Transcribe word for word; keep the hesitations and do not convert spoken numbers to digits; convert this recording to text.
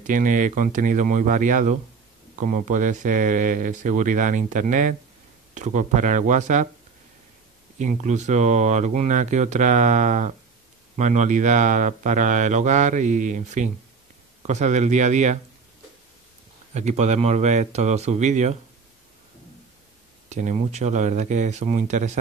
Tiene contenido muy variado, como puede ser seguridad en internet, trucos para el WhatsApp, incluso alguna que otra manualidad para el hogar y, en fin, cosas del día a día. Aquí podemos ver todos sus vídeos. Tiene muchos, la verdad que son muy interesantes.